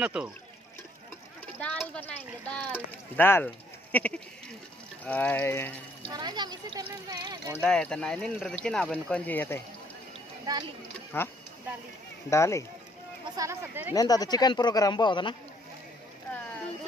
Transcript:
Utu? दाल बनाएंगे, दाल। दाल। Ai. Onda tana inin redo china aben ko anjiya te? Dali. Ha? Dali. Dali. मसाला सब दे देंगे। Nenta do chikan program hobao tana?